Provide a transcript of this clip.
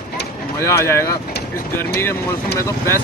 मज़ा आ जाएगा इस गर्मी के मौसम में तो बेस्ट।